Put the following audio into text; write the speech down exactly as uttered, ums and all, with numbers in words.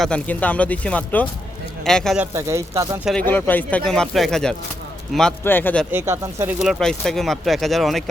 কাতান, কিন্তু আমরা দিচ্ছি মাত্র এক হাজার টাকা। এই কাতান শাড়িগুলোর প্রাইস থাকবে মাত্র এক হাজার, মাত্র এক হাজার। এই কাতান শাড়িগুলোর প্রাইস থাকবে মাত্র এক হাজার। অনেক।